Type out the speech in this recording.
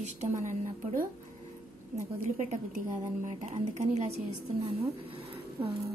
ఇష్టం అని అన్నప్పుడు నాకు వదిలిపెట్టబుద్ధి కాదనమాట. అందుకని ఇలా చేస్తున్నాను.